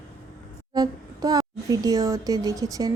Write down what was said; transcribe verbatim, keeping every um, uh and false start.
তো ভিডিওতে দেখেছেন।